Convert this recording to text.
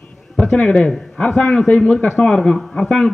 பிரச்சனை கிடையாது. அரசாங்கம் செய்யும்போது கஷ்டமாக இருக்கும். அரசாங்கம்.